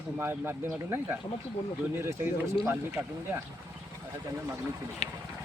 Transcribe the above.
माध्यमातून नाही का, दोन्ही रस्त्याची थोडीशी पालवी काटून द्या, असं त्यांना मागणी केली.